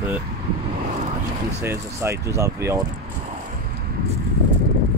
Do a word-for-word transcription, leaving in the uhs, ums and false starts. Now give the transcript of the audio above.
But as you can see, as I say, it does have the odd.